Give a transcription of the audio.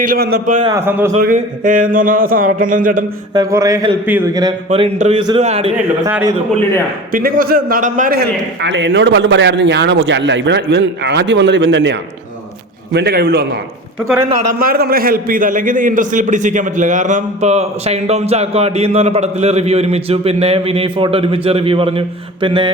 വന്നപ്പോൾ സന്തോഷ് എന്ന് പറഞ്ഞ ആറാട്ടണ്ണൻ ചേട്ടൻ കുറെ ഹെൽപ്പ് ചെയ്തു. ഇങ്ങനെ ഓരോ ഇന്റർവ്യൂസിലും ആഡ് ചെയ്തു. പുള്ളിയുടെയാണ്. പിന്നെ കുറച്ച് നടന്മാരെ ഹെൽപ്പ്. അല്ല, എന്നോട് പലരും പറയാറുണ്ട് ഞാനോ പൊക്കി അല്ല, ഇവൻ ആദ്യം വന്നത് ഇവൻ തന്നെയാണ്, ഇവന്റെ കഴിവിൽ വന്നതാണ്. ഇപ്പൊ കുറെ നടന്മാർ നമ്മളെ ഹെൽപ്പ് ചെയ്തു, അല്ലെങ്കിൽ ഇൻഡസ്ട്രിയിൽ പിടിച്ചിരിക്കാൻ പറ്റില്ല. കാരണം ഇപ്പോൾ ഷൈൻ ടോം ചാക്കോ അടി എന്ന് പറഞ്ഞ പടത്തിൽ റിവ്യൂ ഒരുമിച്ചു, പിന്നെ വിനയ് ഫോർട്ട് ഒരുമിച്ച് റിവ്യൂ പറഞ്ഞു, പിന്നെ.